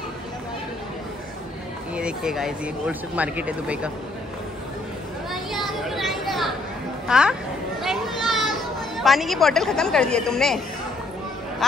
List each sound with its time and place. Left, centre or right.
2.0 s speech: centre
5.3 s a sound: centre
7.1 s speech: centre
7.8 s children playing: centre
8.9 s speech: centre